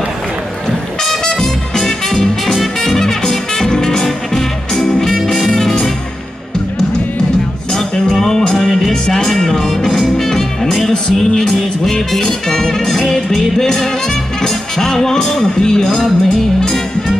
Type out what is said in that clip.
Something wrong, honey, this I know. I never seen you this way before. Hey, baby, I wanna be your man.